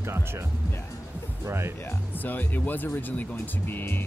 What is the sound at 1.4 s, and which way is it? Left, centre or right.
Speech, right.